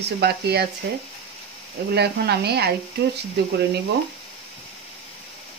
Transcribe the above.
কিছু বাকি আছে, এগুলো এখন আমি আরেকটু সিদ্ধ করে নিব।